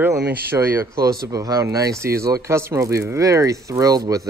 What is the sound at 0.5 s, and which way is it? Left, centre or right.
Speech, right.